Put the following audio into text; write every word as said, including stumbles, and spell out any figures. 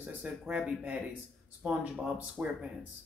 I said Krabby Patties, SpongeBob SquarePants.